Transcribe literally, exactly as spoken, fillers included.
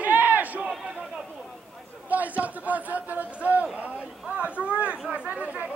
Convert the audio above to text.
Tá já te fazer a televisão! Ah, juiz, mas ele.